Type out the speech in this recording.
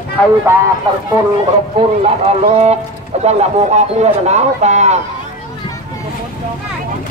ហើយបាទ ដឹងគុណ គោរពគុណដល់លោក អញ្ចឹងអ្នកមកអស់គ្នាទៅណាបាទ។